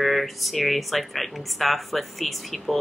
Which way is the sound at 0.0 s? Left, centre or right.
Centre.